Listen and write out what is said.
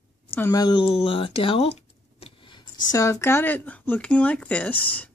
on my little dowel. So I've got it looking like this.